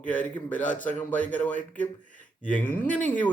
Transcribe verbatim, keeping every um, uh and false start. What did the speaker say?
ആയിരിക്കും, ബലാത്സംഗം ഭയങ്കരമായിരിക്കും. എങ്ങനെ ഈ